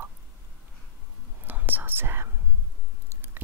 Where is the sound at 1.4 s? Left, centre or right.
Right.